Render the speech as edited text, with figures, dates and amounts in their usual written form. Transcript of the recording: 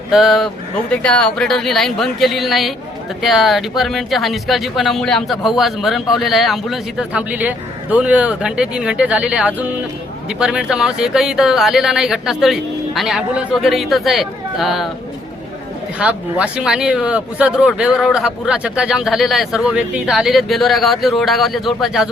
तर बहुतेक त्या ऑपरेटरनी लाईन बंद केलेली नाही, तर त्या डिपार्टमेंटच्या हा निष्काळजीपणामुळे आमचा भाऊ आज मरण पावलेला आहे. ॲम्ब्युलन्स इथं थांबलेली आहे. 2 घंटे 3 घंटे झालेले आहे, अजून डिपार्टमेंटचा माणूस एकही इथं आलेला नाही घटनास्थळी आणि ॲम्ब्युलन्स वगैरे इथंच आहे. हा वाशिम आणि पुसद रोड, बेलोरा रोड हा पूर्ण चक्काजाम झालेला आहे. सर्व व्यक्ती इथं आलेले आहेत, बेलोरा गावातले, रोडा गावातले, जवळपास.